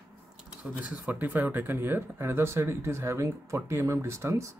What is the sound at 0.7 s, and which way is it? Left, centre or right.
Speech, centre.